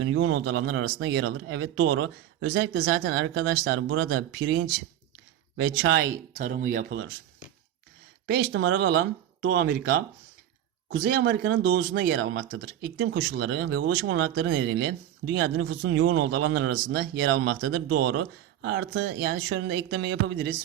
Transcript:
Yoğun olduğu alanlar arasında yer alır. Evet, doğru. Özellikle zaten arkadaşlar burada pirinç ve çay tarımı yapılır. 5 numaralı alan Doğu Amerika. Kuzey Amerika'nın doğusunda yer almaktadır. İklim koşulları ve ulaşım olanakları nedeniyle dünyada nüfusun yoğun olduğu alanlar arasında yer almaktadır. Doğru. Artı yani şöyle de ekleme yapabiliriz.